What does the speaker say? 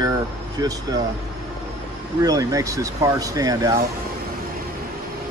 Just really makes this car stand out.